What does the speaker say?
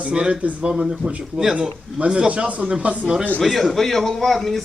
Сваритись з вами не хочу, хлопці. Ні, ну, У мене стоп. часу нема сваритися. Ви є голова адміністрації.